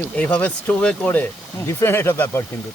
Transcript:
এইভাবে স্টোভে করে ডিফারেন্ট একটা ব্যাপার কিন্তু।